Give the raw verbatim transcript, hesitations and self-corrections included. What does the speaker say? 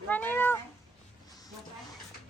มานี่ลูก